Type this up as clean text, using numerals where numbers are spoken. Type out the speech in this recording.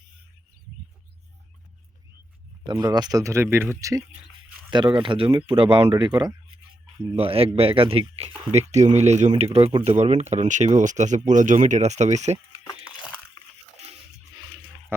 আমরা রাস্তা ধরে বের হচ্ছি। 13 কাঠা জমি, পুরো বাউন্ডারি করা, বা এক বা একাধিক ব্যক্তিও মিলে এই জমিটি ক্রয় করতে পারবেন, কারণ সেই ব্যবস্থা আছে। পুরো জমিটি রাস্তা পেয়েছে।